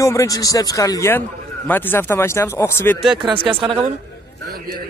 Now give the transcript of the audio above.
11-yil ishlab chiqarilgan Matiz avtomashinamiz oq svetda, kraskasi qanaqa buni?